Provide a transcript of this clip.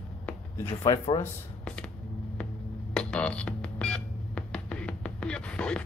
Did you fight for us?